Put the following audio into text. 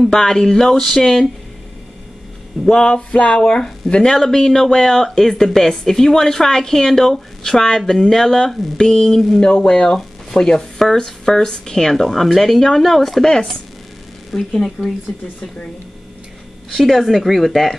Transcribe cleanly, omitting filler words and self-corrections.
Body lotion, Wallflower, Vanilla Bean Noel is the best. If you want to try a candle, try Vanilla Bean Noel for your first candle. I'm letting y'all know it's the best. We can agree to disagree. She doesn't agree with that.